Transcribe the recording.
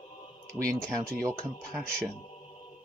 We encounter your compassion.